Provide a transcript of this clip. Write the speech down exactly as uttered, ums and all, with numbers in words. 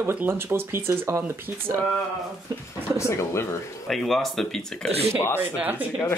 With Lunchables pizzas on the pizza. Wow. Looks like a liver. Like you lost the pizza cutter. You lost right the pizza cutter?